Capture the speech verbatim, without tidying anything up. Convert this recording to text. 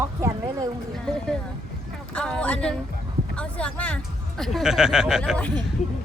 ล็อกแขนไว้เลยอุ้งอิง เอาอันนั้น เอาเสือกมา แล้วไว้